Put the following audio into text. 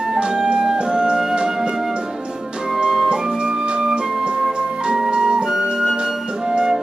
(no speech)